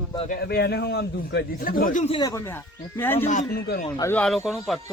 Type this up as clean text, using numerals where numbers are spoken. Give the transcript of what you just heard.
હવે એને હું આમ ધૂમ કરી દીધું. એટલે બહુ ઝૂમ થઈ ગયા પણ મેં જેવું માપનું કરવાનું. હજુ આ લોકોનું પત્તું.